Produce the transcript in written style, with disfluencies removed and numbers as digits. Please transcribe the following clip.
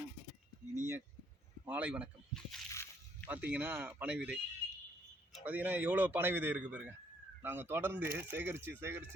இனிய மாலை வணக்கம். பார்த்தீங்கன்னா பனை விதை, பார்த்தீங்கன்னா எவ்வளோ பனை விதை இருக்குது பாருங்க. நாங்கள் தொடர்ந்து சேகரித்து சேகரித்து.